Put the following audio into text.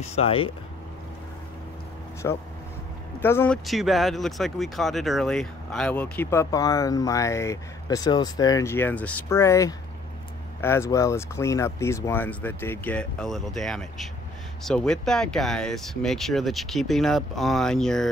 Site. So it doesn't look too bad. It looks like we caught it early. I will keep up on my Bacillus thuringiensis spray, as well as clean up these ones that did get a little damage. So with that, guys, make sure that you're keeping up on your